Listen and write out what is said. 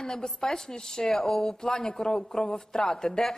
Найнебезпечніші у плані крововтрати, де